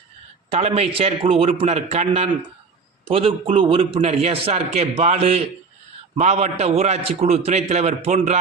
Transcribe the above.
தலைமைச் செயற்குழு உறுப்பினர் கண்ணன், பொதுக்குழு உறுப்பினர் SRK Balu, மாவட்ட ஊராட்சி குழு துணைத் தலைவர் பொன்ராஜ்.